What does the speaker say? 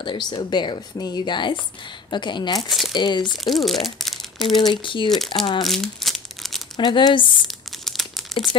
So bear with me, you guys. Okay, next is, ooh, a really cute, one of those, it's